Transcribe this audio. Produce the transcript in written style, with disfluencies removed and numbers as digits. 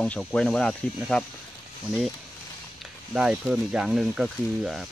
เฉาก๊วยนวราทริปนะครับ วันนี้ ได้เพิ่มอีกอย่างหนึ่งก็คือ